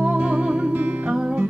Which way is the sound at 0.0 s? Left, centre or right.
Right.